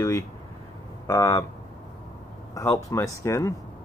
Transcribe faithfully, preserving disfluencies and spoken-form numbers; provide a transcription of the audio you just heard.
Really uh, helps my skin.